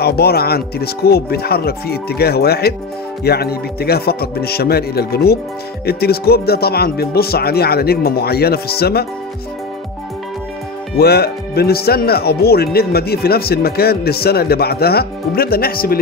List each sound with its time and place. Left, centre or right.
0.0 s speech: left
11.0 s speech: left